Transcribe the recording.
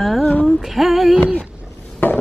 Okay.